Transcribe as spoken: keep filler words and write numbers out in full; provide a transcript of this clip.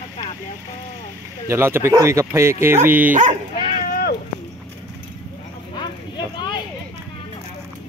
เดี๋ยวเราจะไปคุยกับเพจเอวี